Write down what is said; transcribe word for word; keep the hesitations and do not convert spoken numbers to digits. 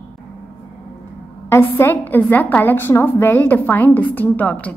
A set is a collection of well-defined distinct objects.